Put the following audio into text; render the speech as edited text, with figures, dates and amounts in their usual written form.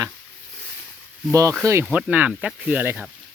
บ่เคยหดน้ำจักเทื่อเลยครับ